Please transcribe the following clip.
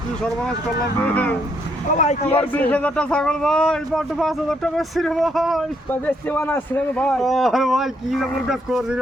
কি সর্বনাশ করলাম রে। ও ভাই, কি আমার 20,000টা ছাগল ভাই, বড্ড 5,000 টাকা বেশি রে ভাই। ভাই, বেচতে বানাচ্ছিলাম ভাই। আরে ভাই, কি এমন কাজ করছি।